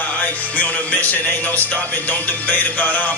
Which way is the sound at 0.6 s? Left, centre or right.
Left.